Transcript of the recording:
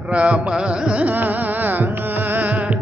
Rama.